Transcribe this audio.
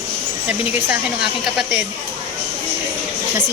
Na binigay sa akin ng aking kapatid na si